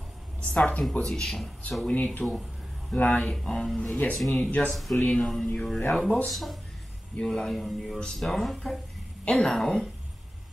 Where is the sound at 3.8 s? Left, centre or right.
Left.